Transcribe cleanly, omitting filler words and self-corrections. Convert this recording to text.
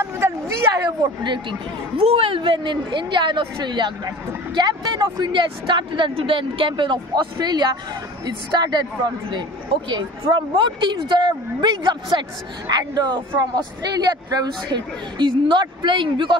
We are here for predicting who will win in India and Australia match. The campaign of India started and today, and campaign of Australia, it started from today. Okay, from both teams there are big upsets, and from Australia, Travis Head is not playing because